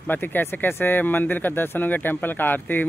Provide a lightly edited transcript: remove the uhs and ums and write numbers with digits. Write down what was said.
बाकी कैसे कैसे मंदिर का दर्शन हो गया, टेम्पल का आरती।